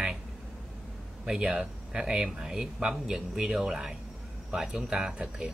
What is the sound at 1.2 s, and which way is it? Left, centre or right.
Speech, centre.